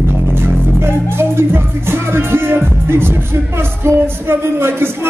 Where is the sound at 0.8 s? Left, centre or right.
Right.